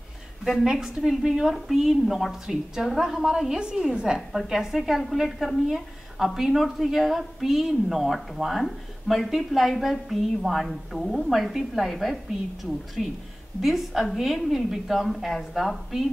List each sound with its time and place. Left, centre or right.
0.7 s a woman's voice: centre
4.3 s a woman's voice: centre